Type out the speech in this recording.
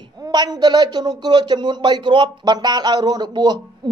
បាញ់ទៅលើជនរងគ្រោះចំនួន3គ្រាប់បណ្ដាលឲ្យរងរបួស។